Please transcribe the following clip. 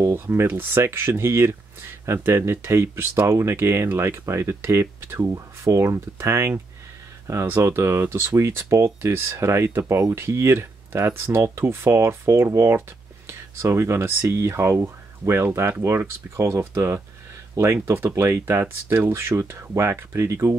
Middle section here, and then it tapers down again like by the tip to form the tang. So the sweet spot is right about here. That's not too far forward, so we're gonna see how well that works. Because of the length of the blade, that still should whack pretty good.